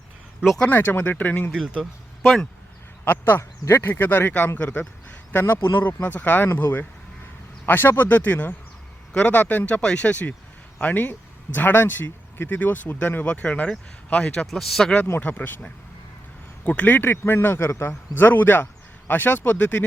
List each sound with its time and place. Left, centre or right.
0.7 s speech: left
1.8 s speech: centre
3.0 s speech: left
9.8 s speech: centre
14.4 s a man's voice: centre
15.2 s speech: left
16.6 s speech: left
18.2 s speech: left